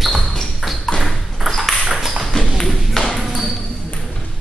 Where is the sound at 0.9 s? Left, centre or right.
Left.